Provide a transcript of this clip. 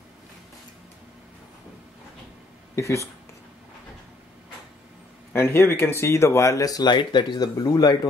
And here we can see the wireless light, that is the blue light.